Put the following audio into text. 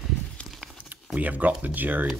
We have got the jerry.